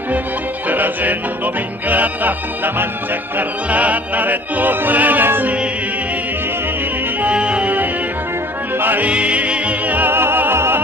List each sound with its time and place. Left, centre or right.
0.7 s music: right
7.2 s music: right
8.7 s music: right
9.0 s music: right
10.1 s music: right